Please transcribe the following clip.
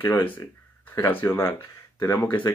Quiero decir, racional. Tenemos que ser.